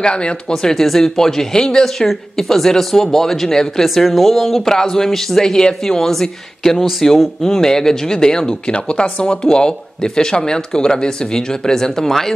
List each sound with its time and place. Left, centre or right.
0.0 s speech: centre
2.0 s speech: centre